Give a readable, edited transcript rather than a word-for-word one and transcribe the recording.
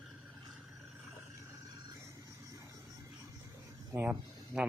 นี่ครับ